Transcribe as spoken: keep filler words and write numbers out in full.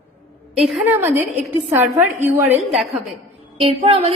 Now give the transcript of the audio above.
এখানে আমাদের একটি সার্ভার ইউআরএল দেখাবে। এরপর আমাদের।